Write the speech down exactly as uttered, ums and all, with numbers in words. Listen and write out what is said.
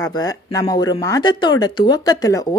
நம்ம ஒரு மாதத்தோட துவக்கத்துல.